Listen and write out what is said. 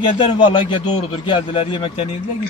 Geldiler vallahi doğrudur, geldiler yemeklerini yediler.